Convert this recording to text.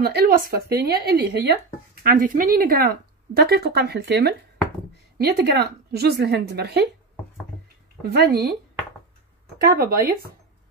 الوصفة الثانية اللي هي عندي 80 غرام دقيق القمح الكامل، 100 غرام جوز الهند مرحي، vanille، كعبه بيض.